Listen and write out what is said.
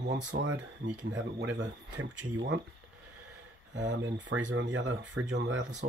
One side, and you can have it whatever temperature you want, and freezer on the other, fridge on the other side.